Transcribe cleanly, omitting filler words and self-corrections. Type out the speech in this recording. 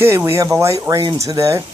Okay, we have a light rain today.